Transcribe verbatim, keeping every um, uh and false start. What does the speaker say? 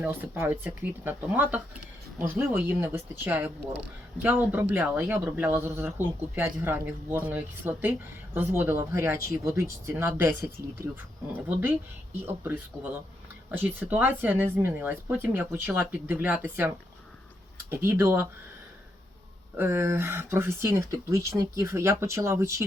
Осипаються квіти на томатах, можливо, їм не вистачає бору. Я обробляла, я обробляла з розрахунку п'ять грамів борної кислоти, розводила в гарячій водичці на десять літрів води і оприскувала. Значить, ситуація не змінилась. Потім я почала піддивлятися відео е, професійних тепличників. Я почала вичитувати.